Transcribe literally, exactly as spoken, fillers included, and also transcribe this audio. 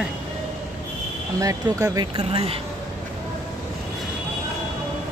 हम मेट्रो का वेट कर रहे हैं।